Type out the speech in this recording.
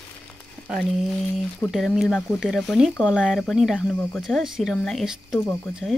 अनि कुटेर मिलमा कुटेर पनि कलाएर पनि राख्नुभएको छ। सिरमलाई यस्तो भएको छ है।